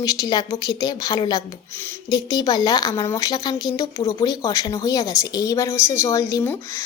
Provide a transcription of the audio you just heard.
মিষ্টি লাগবো খেতে, ভালো লাগবো। দেখতেই পারলা আমার মশলা খান কিন্তু পুরোপুরি কষানো হইয়া গেছে। এইবার হচ্ছে জল দিমু।